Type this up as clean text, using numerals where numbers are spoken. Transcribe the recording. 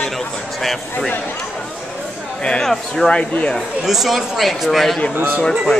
In Oakland. I have three. And it's your idea. Musso and Frank's, man. Your idea, Musso and Frank's.